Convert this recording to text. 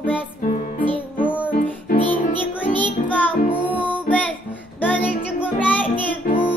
באָבעס, מינטיק בוב, דינסטיק און מיטוואך באָבעס, דאנערשטיק און פרייטיק.